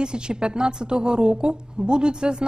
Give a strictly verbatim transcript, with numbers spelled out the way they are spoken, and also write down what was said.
тисячі п'ятнадцятого року будуть зазначені.